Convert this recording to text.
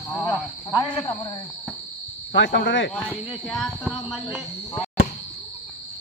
సాయిస్తాం. మళ్ళీ.